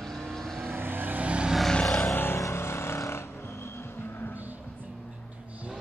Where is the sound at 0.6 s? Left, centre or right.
Right.